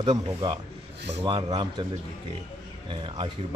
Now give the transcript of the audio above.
कदम होगा भगवान रामचंद्र जी के आशीर्वाद।